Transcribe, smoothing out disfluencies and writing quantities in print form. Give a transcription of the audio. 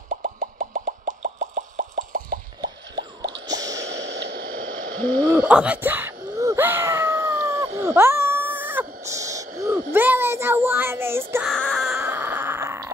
Oh my god! Ah! Ah! There is a water car!